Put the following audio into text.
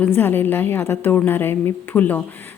झालेलं आहे. आता तोडणार आहे मी फुलं.